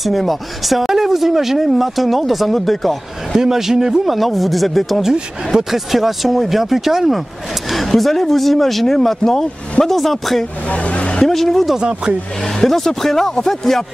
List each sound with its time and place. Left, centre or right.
0.0 s speech: centre
3.3 s a man's voice: centre
4.1 s speech: centre
5.5 s a man's voice: centre
5.9 s speech: centre
7.7 s speech: centre
10.7 s speech: left
11.2 s speech: centre
12.6 s speech: centre